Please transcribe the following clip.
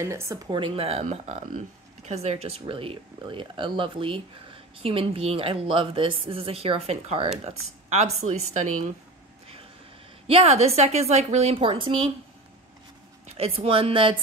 Supporting them because they're just really, really a lovely human being. I love this. This is a Hierophant card. That's absolutely stunning. Yeah, this deck is like really important to me. It's one that